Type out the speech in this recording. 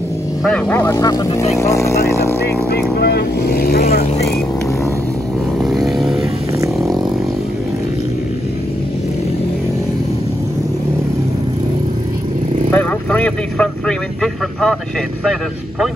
So what has happened to Jake Barker? That is a big, big blow for that team. So all three of these front three are in different partnerships. So there's point.